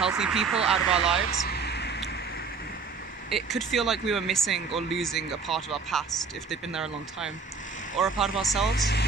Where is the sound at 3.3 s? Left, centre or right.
Centre.